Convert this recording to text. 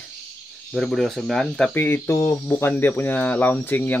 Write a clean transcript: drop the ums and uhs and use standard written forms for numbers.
2029, tapi itu bukan dia punya launching yang